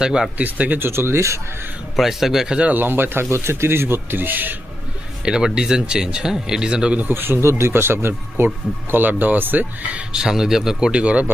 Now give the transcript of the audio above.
থাকবে 38 থেকে 44, প্রাইস থাকবে 1000। আর লম্বায় থাকবে হচ্ছে 30-32। এটা আবার ডিজাইন চেঞ্জ। হ্যাঁ, এই ডিজাইনটাও কিন্তু খুব সুন্দর। দুই পাশে আপনার কোট কলার দেওয়া আছে, সামনে দিয়ে আপনার কোটি করা।